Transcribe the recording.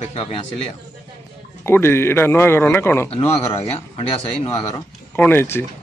ଦେଖିବା ପାଇଁ ଆସିଲି ଆଉ। କୋଉଠି ଏଇଟା? ନୂଆ ଘର ନା କ'ଣ? ନୂଆ ଘର ଆଜ୍ଞା, ଖଣ୍ଡିଆ ସାହି ନୂଆ ଘର। କ'ଣ ହେଇଛି?